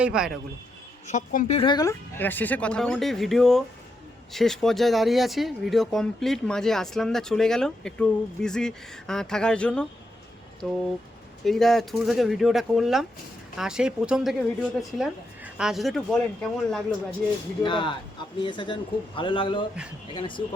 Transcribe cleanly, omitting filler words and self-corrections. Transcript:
এই পায়রাগুলো সব কমপ্লিট হয়ে গেল। এবার শেষে কথা, মোটামুটি ভিডিও শেষ পর্যায়ে দাঁড়িয়ে আছি, ভিডিও কমপ্লিট। মাঝে আসলামদা চলে গেল একটু বিজি থাকার জন্য, তো এই থ্রু থেকে ভিডিওটা করলাম। আর সেই প্রথম থেকে ভিডিওতে ছিলেন। আর যদি একটু বলেন কেমন লাগলো আজকে ভিডিওটা? না, আপনি এসেছেন, খুব ভালো লাগলো। এখানে।